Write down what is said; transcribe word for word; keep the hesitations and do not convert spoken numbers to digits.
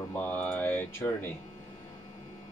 My journey.